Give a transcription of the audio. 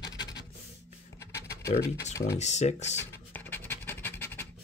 30, 26.